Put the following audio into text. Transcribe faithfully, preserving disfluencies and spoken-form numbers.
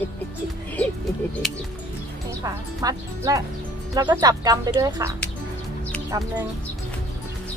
นี่ค่ะ มัดและแล้วก็จับกำไปด้วยค่ะ กำหนึ่ง